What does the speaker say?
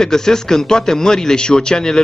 Se găsesc în toate mările și oceanele.